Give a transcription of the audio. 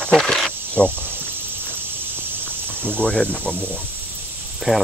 Okay, so we'll go ahead and we'll pan.